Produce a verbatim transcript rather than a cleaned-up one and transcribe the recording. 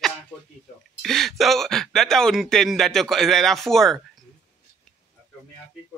So that I wouldn't ten that you cut, is that a four?